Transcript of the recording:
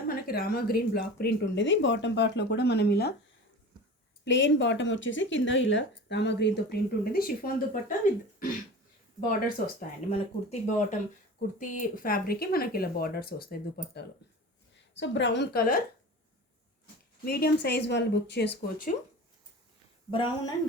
మనకి Rama green block print ఉండేది. Bottom పార్ట్లో కూడా మనం ఇలా ప్లెయిన్ బాటమ్ వచ్చేసి కింద ఇలా రామా గ్రీన్తో ప్రింట్ ఉంటుంది. Chiffon dupatta with borders వస్తాయండి. మన కుర్తీ బాటమ్, కుర్తీ ఫ్యాబ్రిక్ మనకి ఇలా బార్డర్స్ వస్తాయి దుపట్టాలో. So brown colour, medium size వాళ్ళు బుక్ చేసుకోవచ్చు. Brown and.